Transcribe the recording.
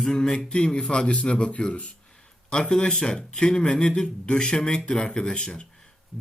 Üzülmekteyim ifadesine bakıyoruz. Arkadaşlar kelime nedir? Döşemektir arkadaşlar.